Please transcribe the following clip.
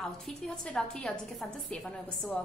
Outfit, vi faccio vedere l'outfit di oggi che è Santo Stefano e questo.